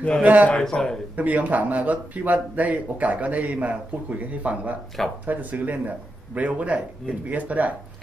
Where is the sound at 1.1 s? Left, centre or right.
Right.